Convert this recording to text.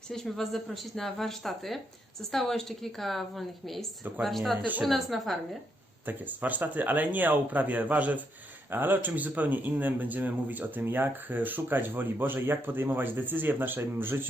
Chcieliśmy Was zaprosić na warsztaty. Zostało jeszcze kilka wolnych miejsc. Warsztaty Dokładnie 7. U nas na farmie. Tak jest, warsztaty, ale nie o uprawie warzyw, ale o czymś zupełnie innym. Będziemy mówić o tym, jak szukać woli Bożej, jak podejmować decyzje w naszym życiu.